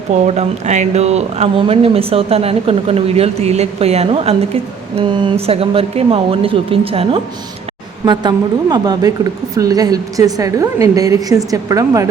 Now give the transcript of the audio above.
పోవడం అండ్ ఆ మూమెంట్ని మిస్ అవుతానని కొన్ని కొన్ని వీడియోలు తీయలేకపోయాను. అందుకే సగం వరకే మా ఊరిని చూపించాను. మా తమ్ముడు మా బాబాయ్ కొడుకు ఫుల్గా హెల్ప్ చేశాడు. నేను డైరెక్షన్స్ చెప్పడం, వాడు.